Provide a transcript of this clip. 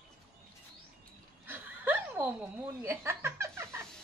Mồm của Moon kìa.